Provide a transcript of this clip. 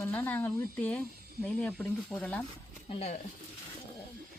சொன்னால் நாங்கள் வீட்டையே இந்த இலையை பிடுங்கி போடலாம். நல்ல.